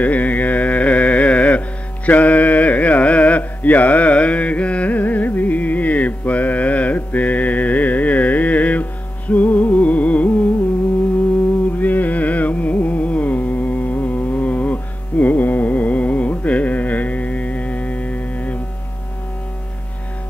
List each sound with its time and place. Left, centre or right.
0.0 s carnatic music: left
9.3 s music: left
11.8 s carnatic music: left